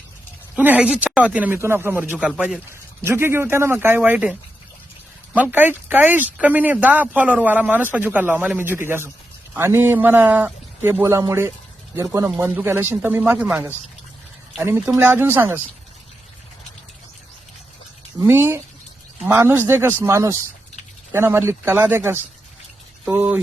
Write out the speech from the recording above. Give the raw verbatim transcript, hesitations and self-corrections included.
तुम्ही हायची इच्छा होती ना मी तुला समोर झुकायला पाहिजे. झुकी घेऊ त्यांना मग काय वाईट आहे? मला काही काहीच कमी नाही. दहा फॉलोअर वाला माणूस पण झुकायला लावा मला, मी झुकी जास्त. आणि मला ते बोलामुळे जर कोण मन दुखायला असेल तर मी माफी मागस. आणि मी तुम्हाला अजून सांगस, मी माणूस देखस, माणूस त्यांना मधली कला देखस तो.